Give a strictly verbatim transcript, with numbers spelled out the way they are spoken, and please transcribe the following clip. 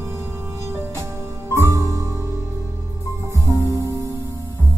(no speech)